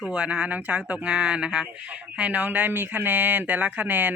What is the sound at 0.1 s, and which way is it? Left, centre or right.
Speech, centre.